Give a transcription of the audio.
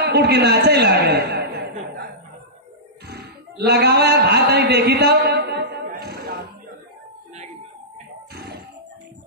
उठ के नाचे लागे। लगावा यार भाई तनी देखी तो।